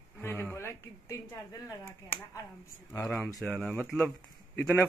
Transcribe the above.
मैंने बोला कि 3-4 दिन लगा के आना आराम से। आराम से आना, मतलब इतने।